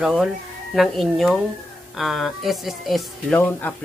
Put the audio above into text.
Ng inyong SSS loan.